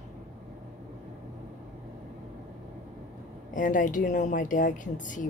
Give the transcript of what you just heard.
And I do know my dad can see